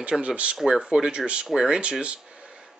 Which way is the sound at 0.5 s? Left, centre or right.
Centre.